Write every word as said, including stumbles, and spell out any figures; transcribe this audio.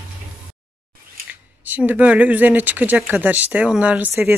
Şimdi böyle üzerine çıkacak kadar işte onların seviyesi.